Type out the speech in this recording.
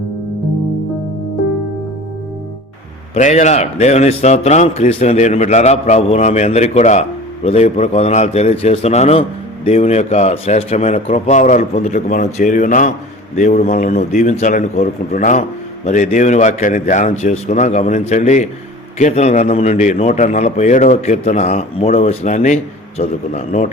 ప్రేజల దేవుని స్తోత్రం. క్రీస్తుని దేవుని బిడ్డలారా, ప్రభువు మీ అందరికీ కూడా హృదయపూర్వక వందనాలు తెలియజేస్తున్నాను. దేవుని యొక్క శ్రేష్టమైన కృపావరాలు పొందుటకు మనం చేరి ఉన్నాం. దేవుడు మనల్ని దీవించాలని కోరుకుంటున్నాం. మరి దేవుని వాక్యాన్ని ధ్యానం చేసుకుందాం. గమనించండి, కీర్తన గ్రంథం నుండి 147వ కీర్తన 3వ వచనాన్ని చదువుకుందాం.